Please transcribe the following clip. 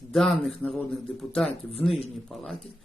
даних народних депутатів в нижній палаті.